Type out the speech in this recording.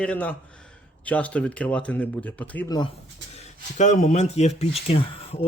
Часто відкривати не буде потрібно. Цікавий момент є в пічці.